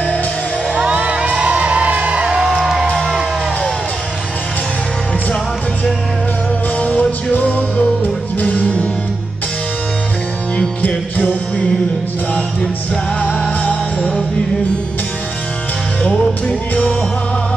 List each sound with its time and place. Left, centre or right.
0.7 s music: right
2.2 s music: centre
6.8 s music: left
11.1 s music: left
13.2 s music: left